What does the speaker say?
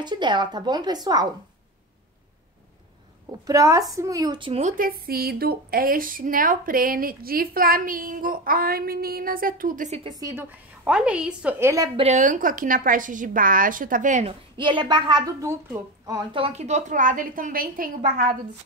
Dela, tá bom, pessoal? O próximo e último tecido é este neoprene de flamingo. Ai, meninas, é tudo esse tecido. Olha isso, ele é branco aqui na parte de baixo, tá vendo? E ele é barrado duplo, ó. Então, aqui do outro lado, ele também tem o barrado.